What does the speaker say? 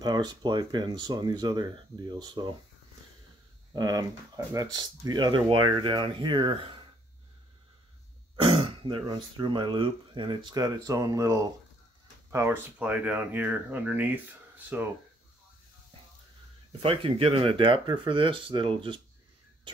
Power supply pins on these other deals. So that's the other wire down here that runs through my loop, and it's got its own little power supply down here underneath. So if I can get an adapter for this that'll just